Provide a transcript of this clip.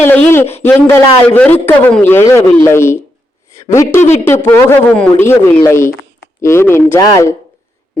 நிலையில் எங்களால் வெறுக்கவும் இயலவில்லை, விட்டுவிட்டு போகவும் முடியவில்லை. ஏனென்றால்.